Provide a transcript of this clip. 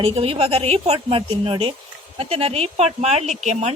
ಈಗ ಇವಾಗ ರೀಪಾಟ್ ಮಾಡ್ತೀನಿ ನೋಡಿ. ಮತ್ತು ನಾನು ರೀಪಾಟ್ ಮಾಡಲಿಕ್ಕೆ ಮಣ್ಣು.